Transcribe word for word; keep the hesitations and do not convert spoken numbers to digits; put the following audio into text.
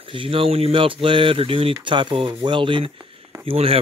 'Cause you know when you melt lead or do any type of welding, you wanna have